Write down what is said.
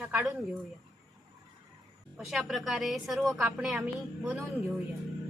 काढून घेऊया. अशा प्रकारे सर्व कापणे आम्ही बनवून घेऊया.